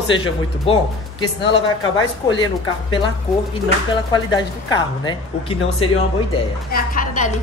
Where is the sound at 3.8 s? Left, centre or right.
Centre.